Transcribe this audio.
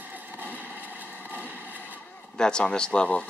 That's on this level of